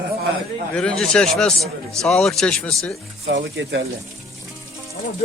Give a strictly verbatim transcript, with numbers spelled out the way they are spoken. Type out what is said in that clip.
Birinci çeşme sağlık çeşmesi. Sağlık yeterli.